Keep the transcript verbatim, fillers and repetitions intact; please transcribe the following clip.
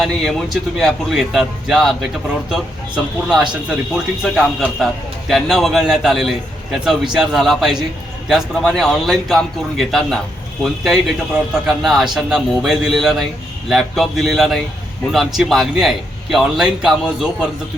आणि एमओनचे तुम्ही अप्रुव्हल घेतात, ज्या गटप्रवर्तक संपूर्ण आशांचं रिपोर्टिंगचं काम करतात त्यांना वगळण्यात आलेले, त्याचा विचार झाला पाहिजे. त्याचप्रमाणे ऑनलाईन काम करून घेताना कोणत्याही गटप्रवर्तकांना, आशांना मोबाईल दिलेला नाही, लॅपटॉप दिलेला नाही. म्हणून आमची मागणी आहे की ऑनलाईन कामं जोपर्यंत तुम्ही